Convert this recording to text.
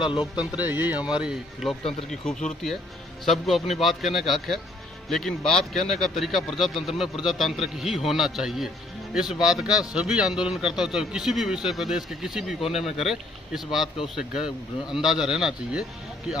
लोकतंत्र है, यही हमारी लोकतंत्र की खूबसूरती है। सबको अपनी बात कहने का हक है, लेकिन बात कहने का तरीका प्रजातंत्र में प्रजातांत्रिक ही होना चाहिए। इस बात का सभी आंदोलनकर्ता चाहे किसी भी विषय पर देश के किसी भी कोने में करे, इस बात का उससे अंदाजा रहना चाहिए कि।